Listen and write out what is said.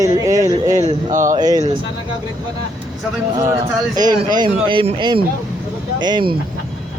L, L, L. Oh, L. Sabay mo sunod at challenge. M, M, M, M. M.